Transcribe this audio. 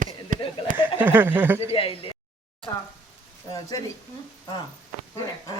എന്തിനാ മക്കളെ? ശരിയായില്ലേ? ആ, ശരി. ആ. ആ.